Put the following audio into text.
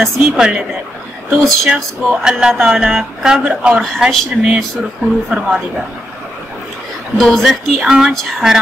तस्बीह पढ़ लेता है तो उस शख्स को अल्लाह ताला कब्र और हश्र में सुरखरू फरमा देगा। दोज़ख की आंच।